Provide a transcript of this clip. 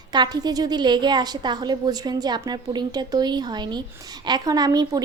কাঠিতে যদি লেগে আসে তাহলে বুঝবেন যে আপনার পুডিংটা তৈরি হয়নি। এখন আমি।